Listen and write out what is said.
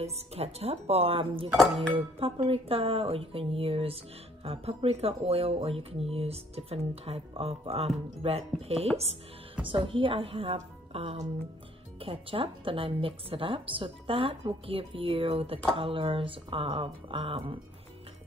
Ketchup, or you can use paprika, or you can use paprika oil, or you can use different type of red paste. So here I have ketchup, then I mix it up. So that will give you the colors of